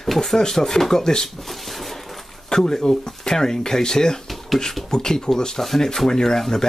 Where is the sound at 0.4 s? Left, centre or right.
Centre.